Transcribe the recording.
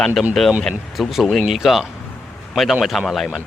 การเดิมๆเห็นสูงๆอย่างนี้ก็ ไม่ต้องไปทำอะไรมัน